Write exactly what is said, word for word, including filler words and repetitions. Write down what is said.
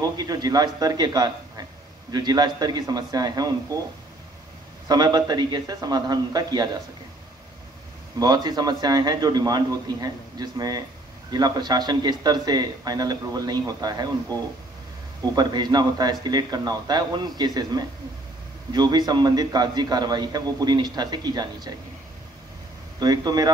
हो कि जो जिला स्तर के कार्य हैं, जो जिला स्तर की समस्याएं हैं, उनको समयबद्ध तरीके से समाधान उनका किया जा सके। बहुत सी समस्याएं हैं जो डिमांड होती हैं, जिसमें जिला प्रशासन के स्तर से फाइनल अप्रूवल नहीं होता है, उनको ऊपर भेजना होता है, एस्केलेट करना होता है। उन केसेस में जो भी संबंधित कागजी कार्रवाई है वो पूरी निष्ठा से की जानी चाहिए। तो एक तो मेरा।